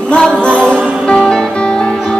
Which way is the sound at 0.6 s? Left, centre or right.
Centre.